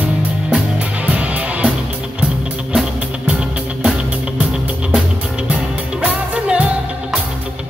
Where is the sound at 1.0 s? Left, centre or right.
Right.